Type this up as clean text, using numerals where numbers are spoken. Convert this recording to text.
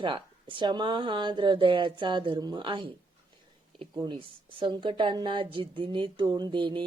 18. क्षमा हा हृदयाचा धर्म आहे. 19. संकटांना जिद्दीने तोंड देणे.